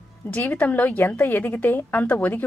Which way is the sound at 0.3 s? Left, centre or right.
Left.